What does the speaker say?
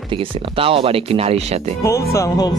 গেছিলাম, তাও আবার একটি নারীর সাথে। Wholesome.